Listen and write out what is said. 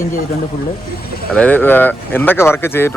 ചെയ്തിട്ടുണ്ട് ഫുള്ള്. അതായത് എന്തൊക്കെ വർക്ക് ചെയ്തിട്ടുണ്ട്?